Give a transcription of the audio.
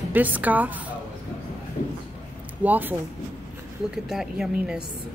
Biscoff waffle. Look at that yumminess.